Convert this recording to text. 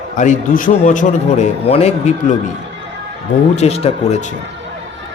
আর এই 200 বছর ধরে অনেক বিপ্লবী বহু চেষ্টা করেছে।